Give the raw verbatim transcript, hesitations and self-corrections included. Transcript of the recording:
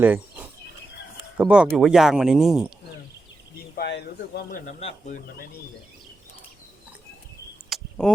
เลย ก็บอกอยู่ว่ายางมันในนี่ เออยิงไปรู้สึกว่าเหมือนน้ำหนักปืนมันไม่นี่เลย โอ้